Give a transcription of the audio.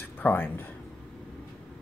Primed.